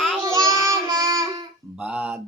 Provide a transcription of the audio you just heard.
বাদ।